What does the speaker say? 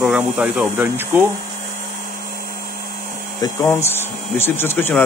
Programu tady toho obdélníčku. Teď konc, když si přeskočím na